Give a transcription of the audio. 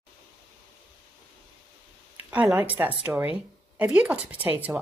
I liked that story. Have you got a potato